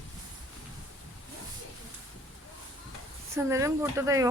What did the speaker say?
Sanırım burada da yok.